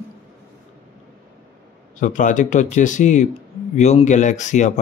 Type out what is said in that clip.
So project వచ్చేసి Vyom Galaxy.